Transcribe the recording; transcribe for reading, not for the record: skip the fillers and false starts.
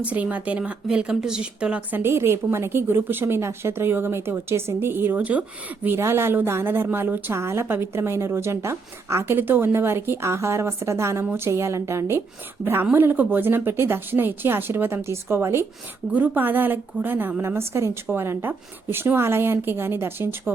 శ్రీమాతే నమః. Welcome to Sushmita vlogs అండి. రేపు మనకి గురు పుష్యమి నక్షత్ర యోగం అయితే వచ్చేసింది. ఈరోజు విరాళాలు, దాన ధర్మాలు చాలా పవిత్రమైన రోజంట. ఆకలితో ఉన్నవారికి ఆహార వస్త్రదానము చేయాలంట అండి. బ్రాహ్మణులకు భోజనం పెట్టి దక్షిణ ఇచ్చి ఆశీర్వాదం తీసుకోవాలి. గురు పాదాలకు కూడా నమస్కరించుకోవాలంట. విష్ణు ఆలయానికి కానీ దర్శించుకోవాలి.